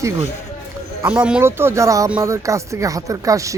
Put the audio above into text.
করি। আমরা মূলত যারা আমাদের কাছ থেকে হাতের কাজ।